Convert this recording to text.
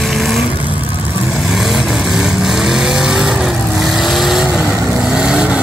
(no speech)